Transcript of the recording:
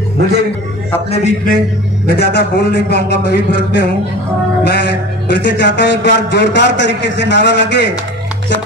मुझे अपने बीच में मैं ज्यादा बोल नहीं पाऊंगा, मैं भी व्रत में हूँ। मैं फिर से चाहता हूँ एक बार जोरदार तरीके से नारा लगे। सब।